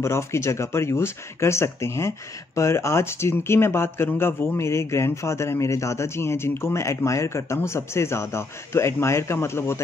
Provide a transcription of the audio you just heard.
Of की जगह पर यूज़ कर सकते हैं। पर आज जिनकी मैं बात करूंगा वो मेरे ग्रैंडफादर हैं, मेरे दादाजी हैं, जिनको मैं एडमायर करता हूं सबसे ज़्यादा। तो एडमायर का मतलब होता है।